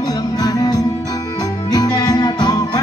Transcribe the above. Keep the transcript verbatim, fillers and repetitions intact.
เมืองนาแน ดินแดนละต่อแคว้